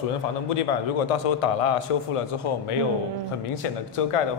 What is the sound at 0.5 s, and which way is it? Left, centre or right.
A man's voice, left.